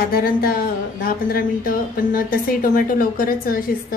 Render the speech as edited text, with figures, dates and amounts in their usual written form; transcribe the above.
साधारणतः 10-15 मिनटं, पण तसंही टोमॅटो लवकरच शिजतं.